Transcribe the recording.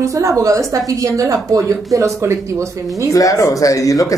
El abogado está pidiendo el apoyo de los colectivos feministas. Claro, o sea, y es lo que